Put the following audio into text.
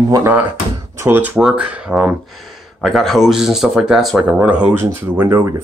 Whatnot. Toilets work. I got hoses and stuff like that, so I can run a hose in through the window. We can